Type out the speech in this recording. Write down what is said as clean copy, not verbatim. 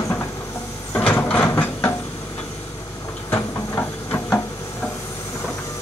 (no speech)